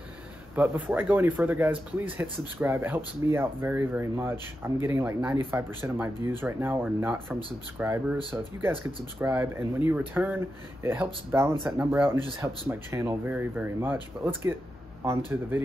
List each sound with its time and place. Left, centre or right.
0.6 s speech: centre
8.2 s speech: centre
9.2 s speech: centre